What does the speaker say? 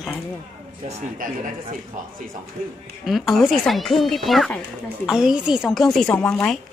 จะ4 แต่จะน่าจะ4ขอ4 2ครึ่ง เออ42ครึ่งพี่พศ เอ้ย42ครึ่ง42วางไว้